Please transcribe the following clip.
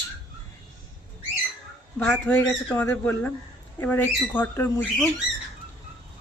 ভাত হয়ে গেছে তোমাদের বললাম, এবারে একটু ঘরটর মুছবো।